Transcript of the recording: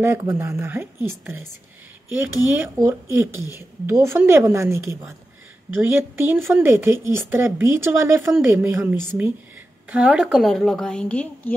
Black बनाना है इस तरह से, एक ये और एक ये, दो फंदे बनाने के बाद जो ये तीन फंदे थे इस तरह बीच वाले फंदे में हम इसमें थर्ड कलर लगाएंगे।